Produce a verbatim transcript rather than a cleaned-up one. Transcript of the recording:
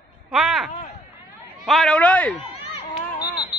Hoa. Hoa đâu đây?